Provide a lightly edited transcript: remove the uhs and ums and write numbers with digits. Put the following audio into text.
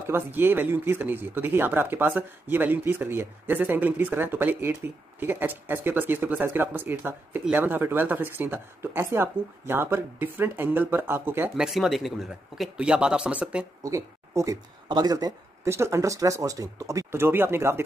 आपके पास ये value increase करनी चाहिए। तो देखिए यहाँ पर आपके पास ये वैल्यू इंक्रीज कर रही है, जैसे जैसे एंगल इंक्रीज कर रहा है तो पहले 8 थी, ठीक है, h square plus k square plus l square आपके पास 8 था, फिर 11 था, फिर 12 था, फिर 16 था। तो ऐसे आपको यहाँ पर डिफरेंट एंगल पर आपको क्या है मैक्सिमा देखने को मिल रहा है। ओके, तो यह बात आप समझ सकते हैं। ओके ओके, अब आगे चलते हैं, crystal under stress और स्ट्रेन। तो अभी तो जो भी आपने ग्राफ